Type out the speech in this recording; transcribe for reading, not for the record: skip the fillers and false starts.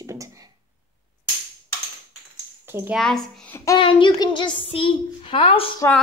Okay, guys, and you can just see how strong.